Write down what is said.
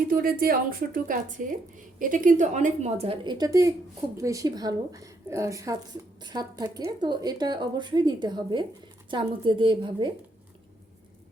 ভিতরে যে অংশটুক আছে এটা কিন্তু অনেক মজার, এটাতে খুব বেশি ভালো স্বাদ থাকে। তো এটা অবশ্যই নিতে হবে চামচ দিয়ে এভাবে।